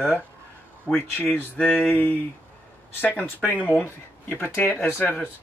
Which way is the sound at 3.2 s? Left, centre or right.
Left.